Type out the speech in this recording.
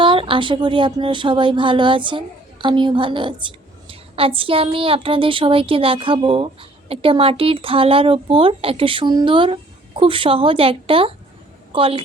আশা করি আপনারা সবাই ভালো আছেন, আমিও ভালো আছি। আজকে আমি আপনাদের সবাইকে দেখাবো একটা মাটির থালার ওপর একটা সুন্দর খুব সহজ একটা কল।